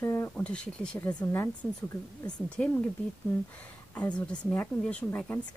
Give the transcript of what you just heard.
Unterschiedliche Resonanzen zu gewissen Themengebieten. Also das merken wir schon bei ganz